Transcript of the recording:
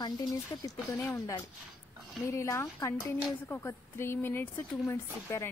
కంటిన్యూస్గా తిప్పుతూనే ఉండాలి. మీరు ఇలా కంటిన్యూస్గా ఒక 3 మినిట్స్ 2 మినిట్స్ తిప్పారంటే.